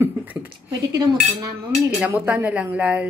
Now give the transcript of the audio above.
Pwede kinamuto na mo. Kinamutan na lang, lal.